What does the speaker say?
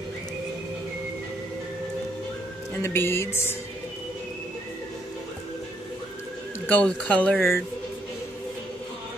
And the beads. Gold colored.